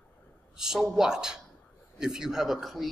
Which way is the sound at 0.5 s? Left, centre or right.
Centre.